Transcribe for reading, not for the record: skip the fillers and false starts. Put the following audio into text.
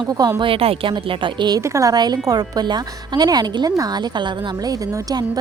നമുക്ക് കോംബോ ആയിട്ട് അയക്കാൻ പറ്റില്ല കേട്ടോ. ഏത് കളറായാലും കുഴപ്പമില്ല. അങ്ങനെയാണെങ്കിൽ 4 കളർ നമ്മൾ 250.